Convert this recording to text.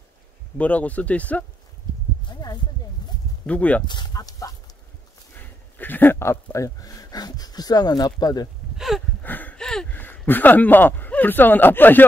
뭐라고 써져 있어? 아니, 안 써져 있는데? 누구야? 아빠. 그래, 아빠야. 불쌍한 아빠들. 우리 엄마 불쌍한 아빠야.